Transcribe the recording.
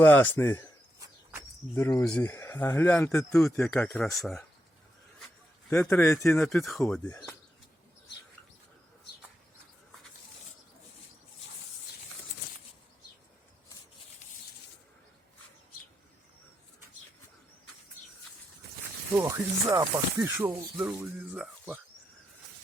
Класний, друзі. А гляньте тут, яка краса. Те третій на підході. Ох, і запах пішов, друзі, запах.